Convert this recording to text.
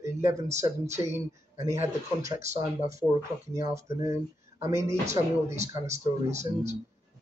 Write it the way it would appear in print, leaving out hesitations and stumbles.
11:17, and he had the contract signed by 4 o'clock in the afternoon. I mean, he'd tell me all these kind of stories, and.